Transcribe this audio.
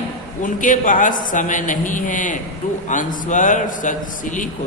उनके पास समय नहीं है, to answer such silly.